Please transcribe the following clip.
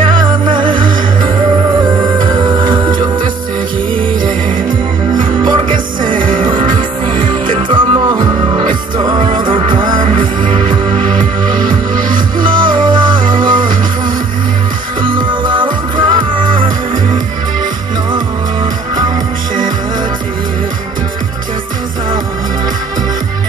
Yo te seguiré porque sé que tu amor es todo para mí. No, I won't cry, no, I won't cry, no, I won't shed a tear. Just as long.